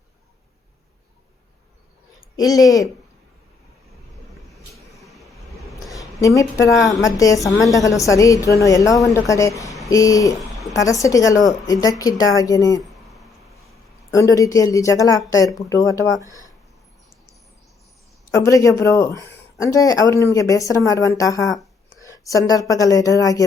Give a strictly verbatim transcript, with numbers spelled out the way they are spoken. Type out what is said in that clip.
ಇಲ್ಲಿ ನಿಮ್ಮಿಬ್ಬರ ಮಧ್ಯೆ ಸಂಬಂಧಗಳು ಸರಿ ಇದ್ರೂ ಎಲ್ಲೋ ಒಂದು ಕಡೆ ಈ ಪರಿಸ್ಥಿತಿಗಳು ಇದ್ದಕ್ಕಿದ್ದ ಹಾಗೆಯೇ ಒಂದು ರೀತಿಯಲ್ಲಿ ಜಗಳ ಆಗ್ತಾ ಇರಬಹುದು, ಅಥವಾ ಒಬ್ರಿಗೊಬ್ಬರು ಅಂದರೆ ಅವರು ನಿಮಗೆ ಬೇಸರ ಮಾಡುವಂತಹ ಸಂದರ್ಭಗಳು ಎದುರಾಗಿ.